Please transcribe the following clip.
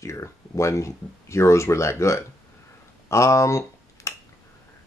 Year when heroes were that good.